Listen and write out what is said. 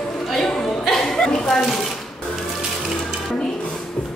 Ayaw mo. Ni.